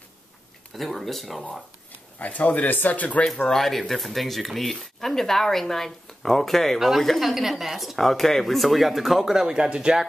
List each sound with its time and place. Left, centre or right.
0.7 s speech: centre
2.1 s speech: left
3.4 s speech: centre